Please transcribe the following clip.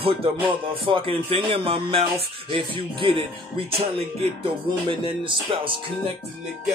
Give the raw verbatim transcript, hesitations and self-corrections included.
Put the motherfucking thing in my mouth if you get it. We trying to get the woman and the spouse connected together.